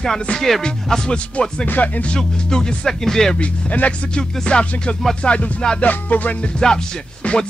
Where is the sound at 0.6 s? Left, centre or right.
Centre.